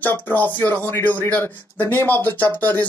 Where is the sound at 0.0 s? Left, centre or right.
Left.